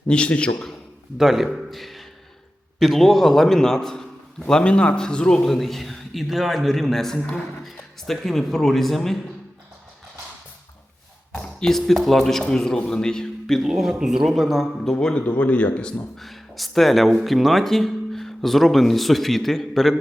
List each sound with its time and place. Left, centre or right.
0.1 s speech: left
1.2 s a man's voice: centre
11.3 s a man's voice: centre
13.6 s a man's voice: centre
14.9 s speech: left
16.1 s a man's voice: centre